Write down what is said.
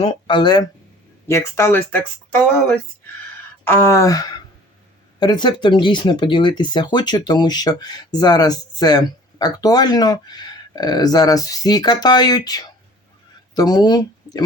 Ну, але як сталося, так сталося. А рецептом дійсно поділитися хочу, тому що зараз це актуально, зараз всі катають, тому.